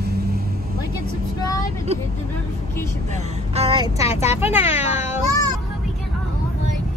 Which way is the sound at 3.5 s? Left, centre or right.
Centre.